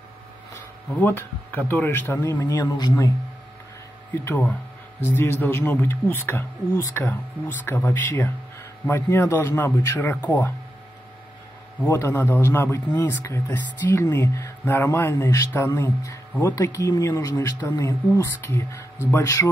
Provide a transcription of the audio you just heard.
Вот, которые штаны мне нужны. И то здесь должно быть узко, узко, узко вообще. Мотня должна быть широко. Вот она должна быть низко. Это стильные, нормальные штаны. Вот такие мне нужны штаны. Узкие, с большой.